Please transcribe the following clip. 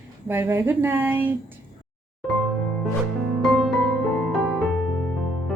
Bye bye, good night.